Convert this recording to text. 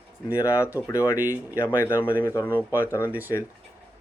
निरा थोपडेवाडी या मैदानामध्ये मित्रांनो पळताना दिसेल.